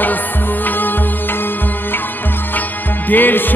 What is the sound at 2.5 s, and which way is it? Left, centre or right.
Music, left.